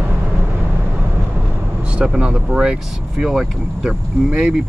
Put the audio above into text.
Stepping on the brakes, feel like they're maybe